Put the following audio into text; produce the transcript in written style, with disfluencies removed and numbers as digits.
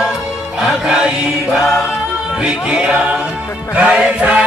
Akaibarikia.